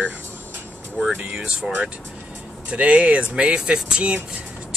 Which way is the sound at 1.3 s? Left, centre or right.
Centre.